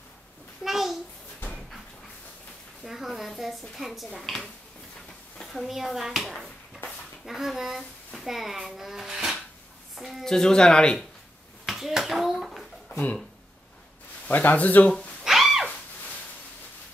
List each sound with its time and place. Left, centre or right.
0.7 s a sound: centre
2.8 s speech: centre
6.3 s a sound: centre
7.2 s a child's voice: centre
10.2 s speech: centre
11.6 s clapping: centre
14.2 s a man's voice: left
15.2 s music: centre